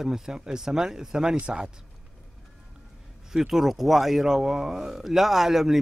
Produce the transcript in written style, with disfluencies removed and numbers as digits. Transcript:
من 8 ساعات في طرق وعرة، ولا أعلم.